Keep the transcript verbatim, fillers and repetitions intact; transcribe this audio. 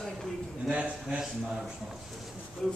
Think we can And that's, that's my responsibility. move.